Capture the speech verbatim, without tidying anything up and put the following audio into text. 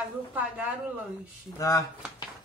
Pagar o lanche. Ah.